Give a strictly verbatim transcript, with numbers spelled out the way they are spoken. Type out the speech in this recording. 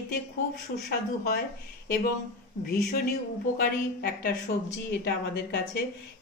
এতে খুব সুস্বাদু হয় এবং ভীষণই উপকারী একটা সবজি এটা আমাদের কাছে।